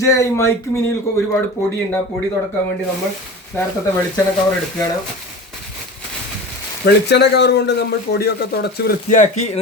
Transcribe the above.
ഈ മൈക്ക് മിനിയിൽ ഒരുപാട് പൊടിയുണ്ട്. ആ പൊടി തുടക്കാൻ വേണ്ടി നമ്മൾ നേരത്തെ വെളിച്ചെണ്ണ കവർ എടുക്കുകയാണ്. വെളിച്ചെണ്ണ കവർ കൊണ്ട് നമ്മൾ പൊടിയൊക്കെ തുടച്ച് വൃത്തിയാക്കി.